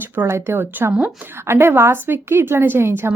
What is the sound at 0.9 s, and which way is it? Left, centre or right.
Speech, centre.